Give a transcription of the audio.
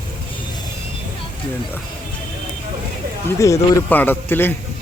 വേണ്ട, ഇത് ഏതോ ഒരു പടത്തിൽ.